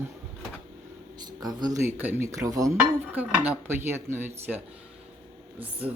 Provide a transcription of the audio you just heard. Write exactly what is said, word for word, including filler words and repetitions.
Ось така велика мікроволновка, вона поєднується з